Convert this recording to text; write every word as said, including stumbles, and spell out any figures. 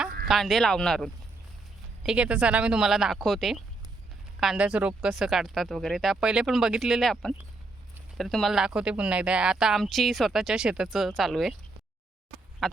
कांदे लावणार आहोत. ठीक आहे, तर चला मी तुम्हाला दाखवते कांद्याचं रोप कसं काढतात वगैरे. त्या पहिले पण बघितलेलं आहे आपण, तर तुम्हाला दाखवते पुन्हा एकदा. आता आमची स्वतःच्या शेताचं चालू आहे. आता.